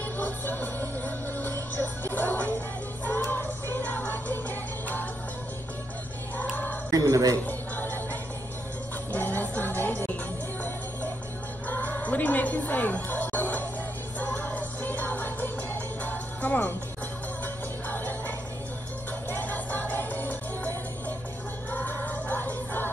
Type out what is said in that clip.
In the back. Yeah, that's my baby. What do you make you say? Come on.